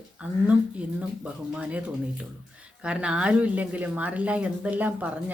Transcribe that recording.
അന്നും ഇന്നും ബഹുമാനേ തോന്നിയിട്ടുള്ളൂ. കാരണം ആരും ഇല്ലെങ്കിലും ആരെല്ലാം എന്തെല്ലാം പറഞ്ഞാലും.